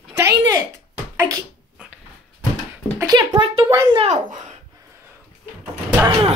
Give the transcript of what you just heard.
Dang it! I can't break the window!